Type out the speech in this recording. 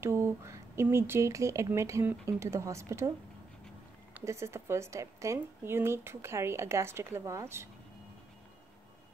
To immediately admit him into the hospital. This is the first step. Then you need to carry a gastric lavage.